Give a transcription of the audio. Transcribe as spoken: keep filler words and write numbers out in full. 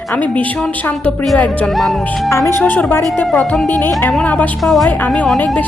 আমি ভীষণ শান্তপ্রিয় একজন মানুষ। আমি শ্বশুর বাড়িতে প্রথম দিনেই এমন আবাস পাওয়ায় আমি অনেক বেশি।